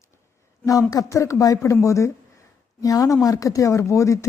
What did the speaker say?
நாம் கர்த்தருக்கு பயப்படும்போது ஞான மார்க்கத்தை அவர் போதித்து.